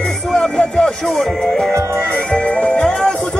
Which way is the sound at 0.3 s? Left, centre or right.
Centre.